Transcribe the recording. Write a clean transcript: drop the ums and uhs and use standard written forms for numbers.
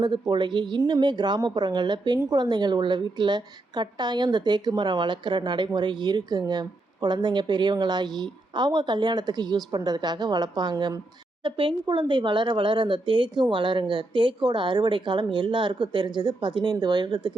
சொன்னது போலயே இன்னுமே கிராமப்புறங்களில் பெண் குழந்தைகள் உள்ள வீட்டில் கட்டாயம் இந்த தேக்கு மரம் வளர்க்குற நடைமுறை இருக்குங்க. குழந்தைங்க பெரியவங்களாகி அவங்க கல்யாணத்துக்கு யூஸ் பண்ணுறதுக்காக வளர்ப்பாங்க. இந்த பெண் குழந்தை வளர வளர அந்த தேக்கும் வளருங்க. தேக்கோட அறுவடை காலம் எல்லாருக்கும் தெரிஞ்சது. 15 வருடத்துக்கு.